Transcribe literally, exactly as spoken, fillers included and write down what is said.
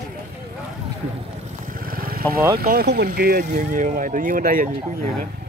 Hôm bữa có cái khúc bên kia nhiều nhiều mà tự nhiên bên đây giờ nhiều cũng nhiều nữa.